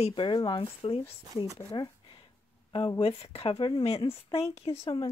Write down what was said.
Sleeper, long sleeve sleeper, with covered mittens. Thank you so much.